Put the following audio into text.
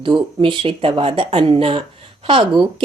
ಮಿಶ್ರಿತವಾದ ಅನ್ನ ಹಾಗೂ.